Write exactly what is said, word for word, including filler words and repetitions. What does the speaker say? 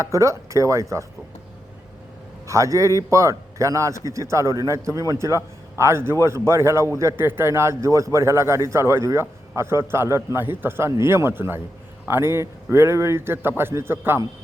आकडं ठेवायचा असतो. हजेरीपट ह्यांना आज किती चालवली नाही. तुम्ही म्हणशीला आज दिवसभर ह्याला उद्या टेस्ट आहे ना, आज दिवसभर ह्याला गाडी चालवाय देऊया, असं चालत नाही, तसा नियमच नाही. आणि वेळोवेळी ते तपासणीचं काम.